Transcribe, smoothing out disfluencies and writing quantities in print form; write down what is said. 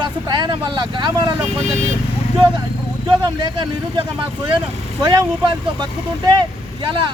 Bus ప్రయాణం వల్ల గ్రామాలలో కొందరు ఉద్యోగం లేక నిరుద్యోగం స్వయం ఉపాధితో బతుకుతుంటే ఇలా.